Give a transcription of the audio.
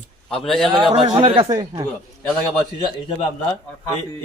আমরা প্রশাসনের কাছে, হ্যাঁ। এলাকাবাসী হিসাবে আমরা।